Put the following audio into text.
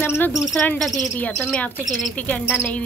हमने दूसरा अंडा दे दिया था, मैं आपसे कह रही थी कि अंडा नहीं।